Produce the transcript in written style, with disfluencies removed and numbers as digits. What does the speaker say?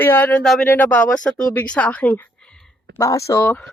Ayan, ang dami na nabawas sa tubig sa aking baso.